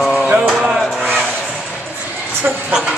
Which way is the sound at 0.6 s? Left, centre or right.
Centre.